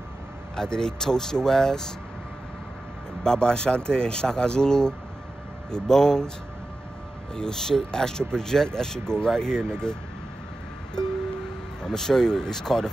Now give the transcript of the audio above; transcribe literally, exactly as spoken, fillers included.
After they toast your ass, and Baba Shante and Shaka Zulu, your bones, and your shit astral project, that shit go right here, nigga. I'ma show you. It's called the